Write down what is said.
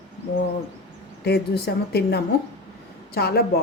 Taste చూసాము, తిన్నాము, చాలా బాగుంది.